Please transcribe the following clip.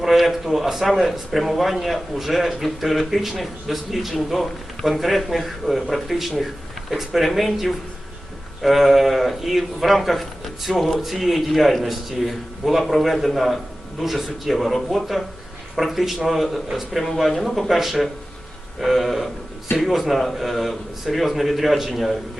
Проєкту, а саме спрямування вже від теоретичних досліджень до конкретних практичних експериментів. І в рамках цієї діяльності була проведена дуже суттєва робота практичного спрямування. Ну, по-перше, серйозне відрядження.